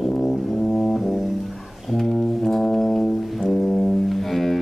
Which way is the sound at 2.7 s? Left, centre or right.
Centre.